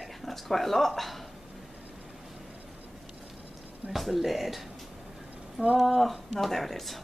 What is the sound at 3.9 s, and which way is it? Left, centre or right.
Speech, centre.